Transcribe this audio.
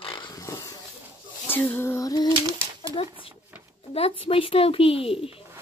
That's my snow pea.